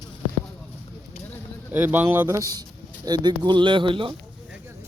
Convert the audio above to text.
এই বাংলাদেশ, এই দিক ঘুরলে হইল।